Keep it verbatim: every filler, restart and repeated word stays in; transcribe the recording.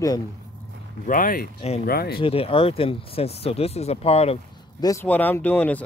And Right, right. and to the earth, and since so this is a part of this, what I'm doing is.